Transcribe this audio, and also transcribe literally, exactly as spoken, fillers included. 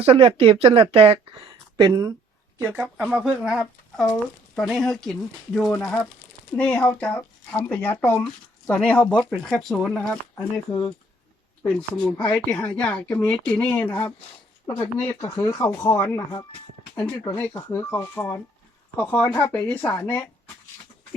เส้นเลือดตีบเส้นเลือดแตกเป็นเกี่ยวกับอัมพฤกษ์นะครับ เอาตอนนี้ให้กินอยู่นะครับ นี่เขาจะทำเป็นยาต้ม ตอนนี้เขาบดเป็นแคปซูลนะครับ อันนี้คือ เป็นสมุนไพรที่หายากจะมีที่นี่นะครับ แล้วก็นี่ก็คือข้าวคอนนะครับ อันที่ตัวนี้ก็คือข้าวคอนข้าวคอนถ้าเป็นอีสานเนี่ย